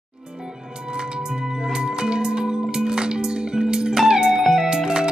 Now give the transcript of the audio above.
(no speech)